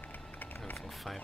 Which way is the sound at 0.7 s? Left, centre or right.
Centre.